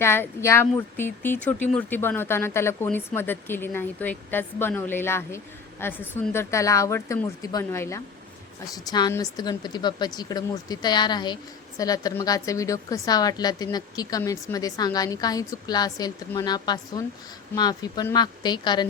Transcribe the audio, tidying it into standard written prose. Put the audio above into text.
या मूर्ती, ती छोटी मूर्ती बनवताना त्याला कोणीच मदत केली नाही, तो एकटाच बनवलेला आहे. असं सुंदर त्याला आवडतं मूर्ती बनवायला. अशी छान मस्त गणपती बाप्पाची इकडं मूर्ती तयार आहे. चला तर मग आजचा व्हिडिओ कसा वाटला ते नक्की कमेंट्समध्ये सांगा आणि काही चुकला असेल तर मनापासून माफी पण मागते, कारण.